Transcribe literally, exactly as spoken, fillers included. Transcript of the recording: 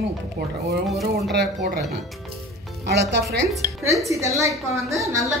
உப்பு போடுறேன், ஒரு ஒரு ஒன்றரை போடுறேன் நான். அவ்வளோதான் ஃப்ரெண்ட்ஸ். ஃப்ரெண்ட்ஸ் இதெல்லாம் இப்போ வந்து நல்லா